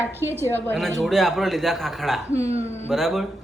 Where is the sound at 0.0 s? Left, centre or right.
Centre.